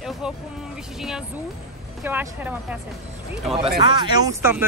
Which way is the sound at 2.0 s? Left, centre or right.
Centre.